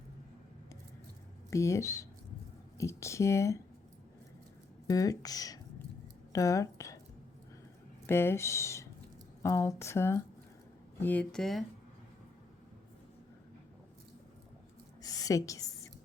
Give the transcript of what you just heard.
1, 2, 3, 4, 5, 6, 7, 8.